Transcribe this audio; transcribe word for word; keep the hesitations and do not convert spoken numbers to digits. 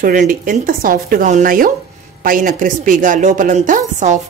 చూడండి ఎంత సాఫ్ట్గా ఉన్నాయో, పైన క్రిస్పీగా లోపలంతా సాఫ్ట్.